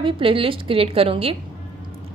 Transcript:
अभी playlist create करूँगी।